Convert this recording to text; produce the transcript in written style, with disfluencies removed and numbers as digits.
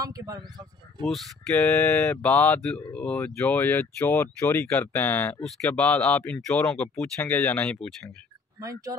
के बारे में सबसे। उसके बाद जो ये चोर चोरी करते हैं, उसके बाद आप इन चोरों को पूछेंगे या नहीं पूछेंगे? मैं इन चोरों।